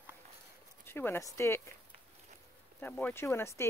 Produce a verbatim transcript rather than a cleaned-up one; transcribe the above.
Chewing a stick. That boy chewing a stick.